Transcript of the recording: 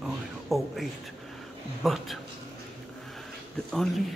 08, but the only